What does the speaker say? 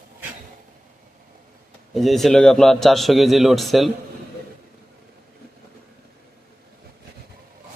এই যে ছিল আপনার 400 KG load cell.